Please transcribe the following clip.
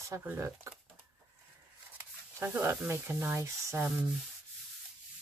Let's have a look. So I thought I'd make a nice